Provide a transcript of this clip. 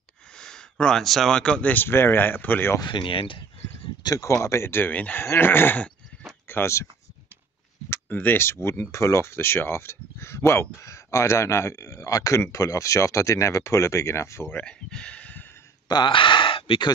Right, so I got this variator pulley off in the end. Took quite a bit of doing because this wouldn't pull off the shaft. Well, I don't know. I couldn't pull it off the shaft. I didn't have a puller big enough for it. But because